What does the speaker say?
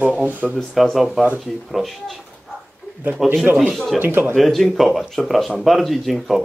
Bo on wtedy wskazał bardziej prosić. Oczywiście. Dziękować. Dziękować, przepraszam, bardziej dziękować.